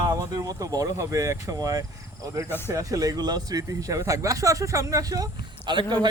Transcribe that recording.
আমাদের মতো বড় হবে এক সময়, ওদের কাছে আসলে এগুলো স্মৃতি হিসাবে থাকবে। আসো আসো, সামনে আসো। আরেকটা ভাই।